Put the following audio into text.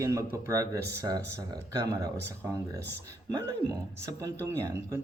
Yan magpo-progress sa Kamara o sa Congress. Malay mo, sa puntong yan, kung